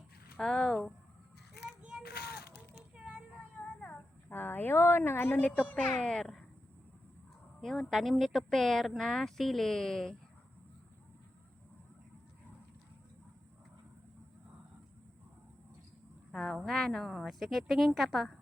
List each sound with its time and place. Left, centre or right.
0.3 s speech: centre
3.3 s a sound: centre
5.5 s speech: centre
7.6 s speech: centre
16.3 s speech: centre